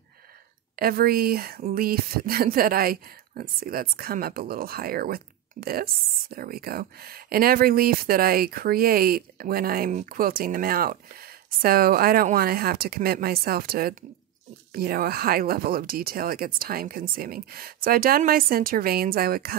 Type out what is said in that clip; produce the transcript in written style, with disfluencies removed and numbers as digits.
every leaf that I, let's see, let's come up a little higher with this. There we go. In every leaf that I create when I'm quilting them out. So I don't want to have to commit myself to, you know, a high level of detail. It gets time consuming. So I've done my center veins. I would come